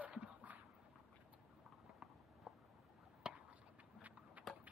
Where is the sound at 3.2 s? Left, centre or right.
Centre.